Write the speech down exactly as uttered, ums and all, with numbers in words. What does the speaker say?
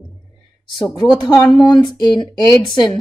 So growth hormones in aids in